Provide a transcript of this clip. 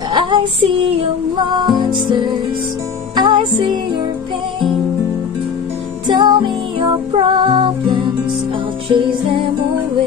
I see your monsters, I see your pain. Tell me your problems, I'll chase them away.